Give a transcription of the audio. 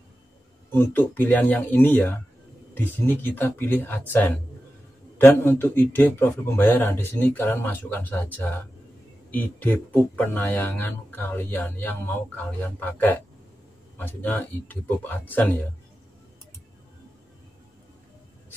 Untuk pilihan yang ini ya, di sini kita pilih AdSense. Dan untuk ID profil pembayaran di sini kalian masukkan saja ID PUB penayangan kalian yang mau kalian pakai. Maksudnya ID PUB AdSense ya.